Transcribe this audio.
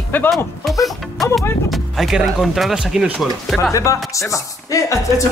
Pepa, vamos, vamos, Pepa, vamos para adentro. Hay que reencontrarlas aquí en el suelo. Pepa, Pepa, Pepa. Ha hecho.